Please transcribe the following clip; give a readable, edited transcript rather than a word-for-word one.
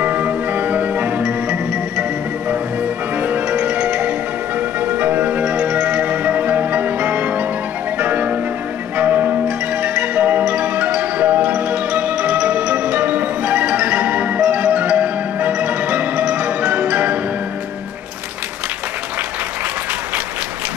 (no speech)